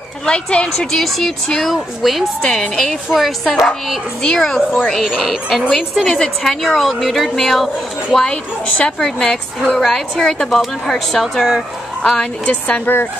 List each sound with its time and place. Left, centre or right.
0.2 s a woman's voice: centre
0.7 s a woman's voice: centre
4.2 s a woman's voice: centre
5.0 s a woman's voice: centre
12.4 s a woman's voice: left
12.8 s speech: left